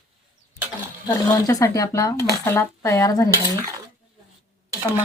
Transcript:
तर लोणच्यासाठी आपला मसाला तयार झालेला आहे. आता.